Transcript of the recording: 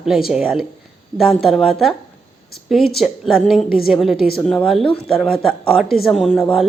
Apply చేయాలి. దాని తర్వాత speech learning disabilities ఉన్నవాళ్ళు, తర్వాత ఆటిజం ఉన్నవాళ్ళు.